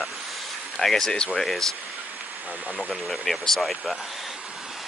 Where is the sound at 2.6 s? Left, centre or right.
Centre.